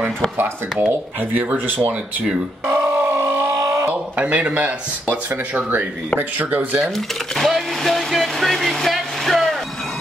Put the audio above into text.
Into a plastic bowl. Have you ever just wanted to? Oh, I made a mess. Let's finish our gravy. Mixture goes in. Let until you get a creamy texture.